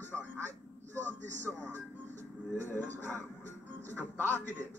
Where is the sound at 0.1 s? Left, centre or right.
Centre.